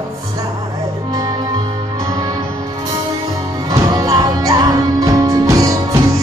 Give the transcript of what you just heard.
Outside. All I've got to give to